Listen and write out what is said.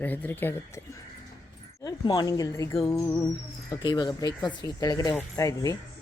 ಹೆದರಿಕೆ ಆಗುತ್ತೆ. Good morning ಎಲ್ರಿಗೂ. ಓಕೆ, ಇವಾಗ ಬ್ರೇಕ್ಫಾಸ್ಟಿಗೆ ಕೆಳಗಡೆ ಹೋಗ್ತಾ ಇದ್ವಿ.